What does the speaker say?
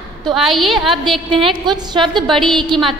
तो आइए अब देखते हैं कुछ शब्द बड़ी ई की मात्रा।